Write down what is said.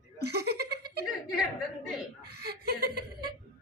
घेर दे।